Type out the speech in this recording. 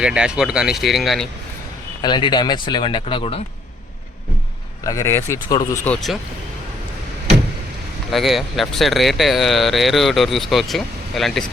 అలాగే dash board కానీ steering కానీ ఎలాంటి డ్యామేజ్ లేవండి ఎక్కడా కూడా. అలాగే రేర్ సీట్స్ కూడా చూసుకోవచ్చు. అలాగే left side rare door చూసుకోవచ్చు, ఎలాంటి.